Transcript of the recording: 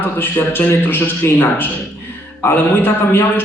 To doświadczenie troszeczkę inaczej. Ale mój tata miał